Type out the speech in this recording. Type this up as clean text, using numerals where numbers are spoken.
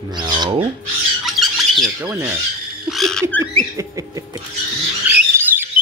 No. Here, go in there.